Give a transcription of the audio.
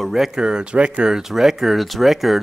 Records, records, records, records.